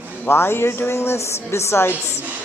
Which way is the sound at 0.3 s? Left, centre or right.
Left.